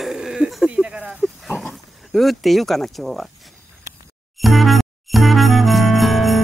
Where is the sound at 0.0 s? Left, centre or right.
Centre.